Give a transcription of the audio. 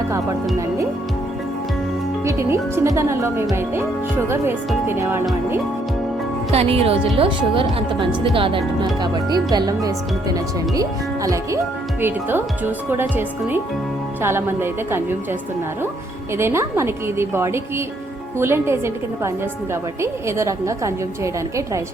కాపాడుతుందండి. వీటిని చిన్నతనంలో మేమైతే షుగర్ వేసుకుని తినేవాళ్ళం అండి. కానీ ఈ రోజుల్లో షుగర్ అంత మంచిది కాదంటున్నారు కాబట్టి బెల్లం వేసుకుని తినచ్చండి. అలాగే వీటితో జ్యూస్ కూడా చేసుకుని చాలామంది అయితే కన్జ్యూమ్ చేస్తున్నారు. ఏదైనా మనకి ఇది బాడీకి కూలెంట్ ఏజెంట్ కింద పనిచేస్తుంది కాబట్టి ఏదో రకంగా కన్జ్యూమ్ చేయడానికే ట్రై.